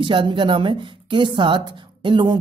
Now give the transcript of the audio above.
किसी आदमी का नाम है, के साथ इन लोगों।